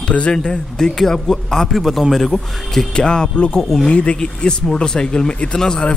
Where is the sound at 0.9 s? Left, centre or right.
Centre.